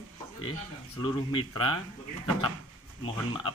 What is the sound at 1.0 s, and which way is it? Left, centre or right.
Speech, centre.